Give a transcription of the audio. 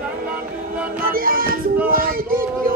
And they ask, why did you